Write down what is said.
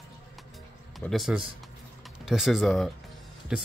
But this is